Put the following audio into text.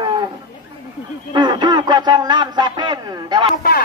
706 Sapin Dewa Lupa.